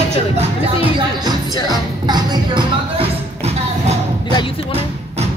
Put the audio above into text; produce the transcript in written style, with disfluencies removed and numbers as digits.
Let me see your YouTube. You got YouTube on there?